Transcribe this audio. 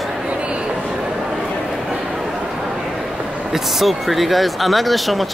It's so pretty, guys. I'm not gonna show much.